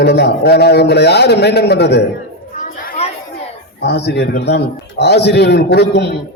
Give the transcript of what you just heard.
அவ்வளவுதான். ஆனா உங்களை யாரு மெயின்டைன் பண்றது? ஆசிரியர்கள் தான். ஆசிரியர்கள் கொடுக்கும்.